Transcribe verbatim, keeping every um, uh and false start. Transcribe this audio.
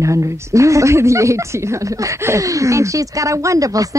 hundreds. The eighteen hundreds. And she's got a wonderful sense.